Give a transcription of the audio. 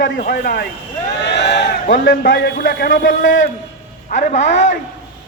হয় নাই। বললেন ভাই এগুলা কেন বললেন? আরে ভাই,